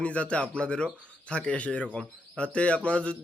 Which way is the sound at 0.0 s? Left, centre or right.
Left.